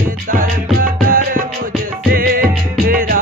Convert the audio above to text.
दर बदर मुझसे।